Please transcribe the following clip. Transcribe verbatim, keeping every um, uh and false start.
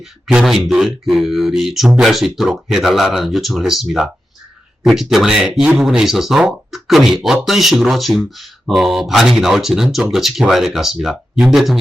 변호인들이 준비할 수 있도록 해달라라는 요청을 했습니다. 그렇기 때문에 이 부분에 있어서 특검이 어떤 식으로 지금 어, 반응이 나올지는 좀 더 지켜봐야 될 것 같습니다. 윤 대통령.